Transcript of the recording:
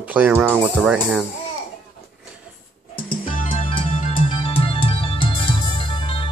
Play around with the right hand.